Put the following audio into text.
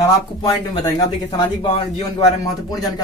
हम आपको पॉइंट में बताएंगे। अब देखिए सामाजिक जीवन के बारे में महत्वपूर्ण जानकारी।